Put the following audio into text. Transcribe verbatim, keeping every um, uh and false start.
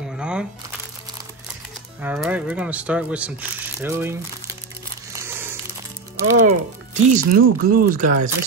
Going on? All right, we're gonna start with some chilling. Oh, these new glues, guys. I